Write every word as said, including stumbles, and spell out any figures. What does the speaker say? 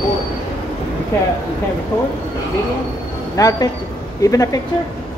You can't, you can't record video? Not picture. Even a picture?